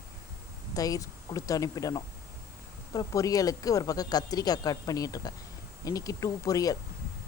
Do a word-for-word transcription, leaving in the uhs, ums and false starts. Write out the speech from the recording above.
தயிர் கொடுத்து அனுப்பிடணும். அப்புறம் பொரியலுக்கு ஒரு பக்கம் கத்திரிக்காய் கட் பண்ணிகிட்ருக்கேன். இன்றைக்கி டூ பொரியல்.